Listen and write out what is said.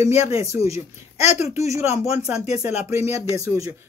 Première des choses. Être toujours en bonne santé, c'est la première des choses.